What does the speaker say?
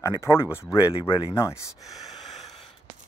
And it probably was really, really nice.